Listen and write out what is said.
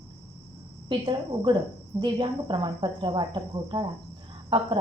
पितळ उघडं, दिव्यांग प्रमाणपत्र वाटप घोटाळा. 11.